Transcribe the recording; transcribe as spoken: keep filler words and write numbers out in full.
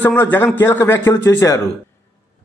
జగన్ కీలక వ్యాఖ్యలు చేశారు.